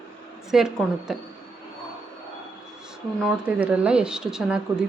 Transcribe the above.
ಸೇರ್ಕೊಳುತ್ತೆ. So ನೋಡ್ತಿದ್ದೀರಲ್ಲ ಎಷ್ಟು ಚೆನ್ನಾಗಿ ಕುದೀ.